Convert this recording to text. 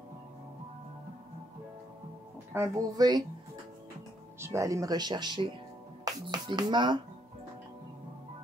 Donc, un beau V. Je vais aller me rechercher du pigment.